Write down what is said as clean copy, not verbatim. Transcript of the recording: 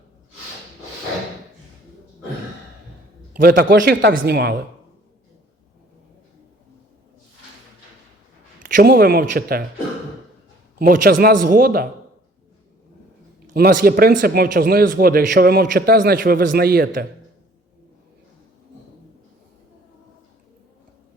Ви також їх так знімали? Чому ви мовчите? Мовчазна згода? У нас є принцип мовчазної згоди. Якщо ви мовчите, значить ви визнаєте.